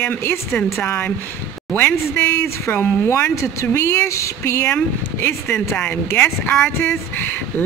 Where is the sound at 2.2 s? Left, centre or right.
Left.